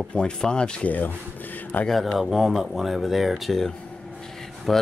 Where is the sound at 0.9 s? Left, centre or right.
Left.